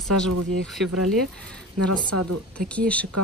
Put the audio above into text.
Саживал я их в феврале на рассаду. Такие шикарные.